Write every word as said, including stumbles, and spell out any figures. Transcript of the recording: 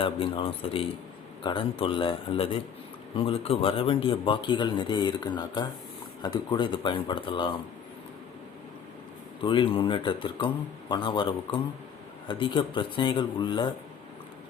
அப்படின்னாலும் சரி, கடன் தொல்லை அல்லது உங்களுக்கு வர வேண்டிய பாக்கிகள் நிறைய இருக்குன்னாக்கா அது கூட இது பயன்படுத்தலாம். தொழில் முன்னேற்றத்திற்கும் பண வரவுக்கும் அதிக பிரச்சனைகள் உள்ள.